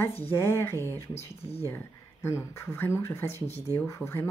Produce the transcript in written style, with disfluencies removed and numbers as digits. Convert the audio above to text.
Hier et je me suis dit non, non, faut vraiment que je fasse une vidéo, faut vraiment.